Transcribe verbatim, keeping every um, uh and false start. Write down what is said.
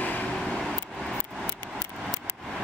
(no speech)